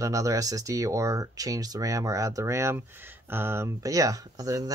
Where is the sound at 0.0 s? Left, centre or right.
Centre.